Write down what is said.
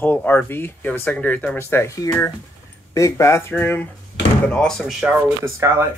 Whole RV. You have a secondary thermostat here. Big bathroom with an awesome shower with a skylight.